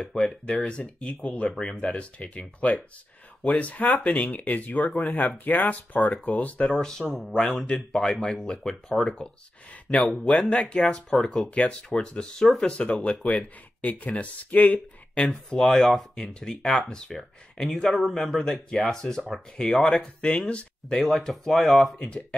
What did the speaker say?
Liquid, there is an equilibrium that is taking place. What is happening is you are going to have gas particles that are surrounded by my liquid particles. Now, when that gas particle gets towards the surface of the liquid, it can escape and fly off into the atmosphere. And you got to remember that gases are chaotic things. They like to fly off into